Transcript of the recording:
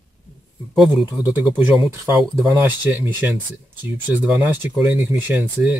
Powrót do tego poziomu trwał 12 miesięcy, czyli przez 12 kolejnych miesięcy.